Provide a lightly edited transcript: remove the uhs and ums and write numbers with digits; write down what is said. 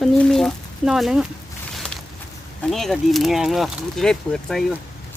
ตัวนี้มีหน่อนึง อันนี้ก็ดินแห้งแล้วมันจะได้เปิดไฟอยู่